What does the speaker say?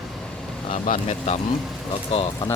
บ้านแม่ต๋ำแล้วก็คณะ